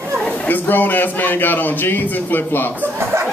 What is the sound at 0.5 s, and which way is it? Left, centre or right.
Speech, left.